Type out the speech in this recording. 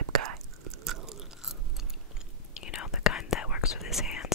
Guy. You know, the kind that works with his hands.